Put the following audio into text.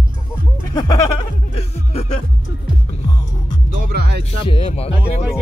Dobra, ej, trzeba... Siema.